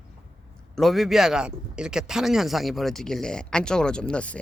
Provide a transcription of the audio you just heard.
로비비아가 이렇게 타는 현상이 벌어지길래 안쪽으로 좀 넣었어요.